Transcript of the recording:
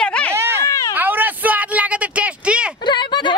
और स्वाद लागत टेस्टी। रे बदल।